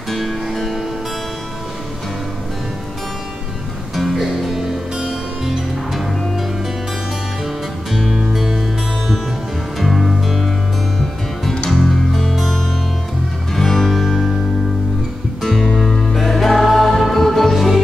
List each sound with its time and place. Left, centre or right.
0.1 s music: centre
3.9 s music: centre
4.6 s music: centre
7.9 s music: centre
11.7 s music: centre
15.4 s music: centre